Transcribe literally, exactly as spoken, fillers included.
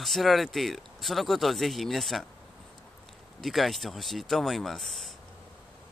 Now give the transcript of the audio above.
せられている。そのことをぜひ皆さん理解してほしいと思います。